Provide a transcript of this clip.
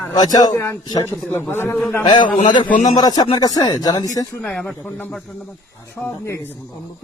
আচ্ছা, 60-70 লাখ বলছে। হ্যাঁ, ওনাদের ফোন নাম্বার আছে আপনার কাছে জানা দিছে? কিছু নাই, আমার phone number tone number সব নিয়ে গেছে।